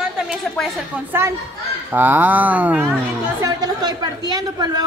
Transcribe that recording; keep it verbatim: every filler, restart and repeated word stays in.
También se puede hacer con sal. Ah. Entonces ahorita lo estoy partiendo para luego.